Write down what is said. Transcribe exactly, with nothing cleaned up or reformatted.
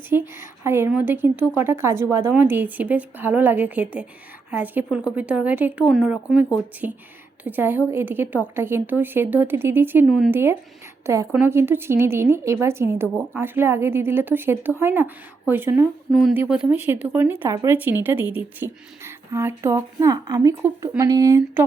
আর এর মধ্যে কিন্তু কটা কাজু বাদামও দিয়েছি, বেশ ভালো লাগে খেতে। আর আজকে ফুলকপির তরকারিটা একটু অন্যরকমই করছি। তো যাই হোক, এদিকে টকটা কিন্তু সেদ্ধ হতে দিয়ে দিয়েছি নুন দিয়ে। তো এখনও কিন্তু চিনি দিইনি, এবার চিনি দেবো। আসলে আগে দিয়ে দিলে তো সেদ্ধ হয় না, ওই জন্য নুন দিয়ে প্রথমে সেদ্ধ করে নিই, তারপরে চিনিটা দিয়ে দিচ্ছি। আর টক না আমি খুব মানে টক।